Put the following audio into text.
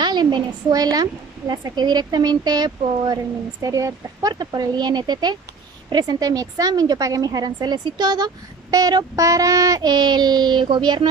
En Venezuela la saqué directamente por el Ministerio del Transporte, por el INTT. Presenté mi examen, yo pagué mis aranceles y todo, pero para el gobierno